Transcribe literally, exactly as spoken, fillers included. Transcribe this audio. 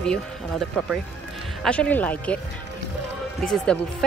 View about the property. I actually like it. This is the buffet.